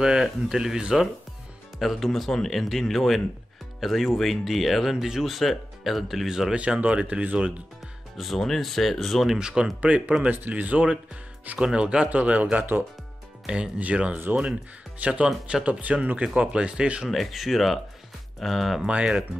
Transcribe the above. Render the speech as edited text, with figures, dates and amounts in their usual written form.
Në televizor, edhe du me thonë e ndin lojën edhe juve i ndi edhe në digjuse edhe në televizor, veç janë ndali televizorit zonin, se zoni më shkon përmes televizorit, shkon Elgato dhe Elgato e ngjiron zonin. Qatë opcion nuk e ka PlayStation, e këshyra ma herët.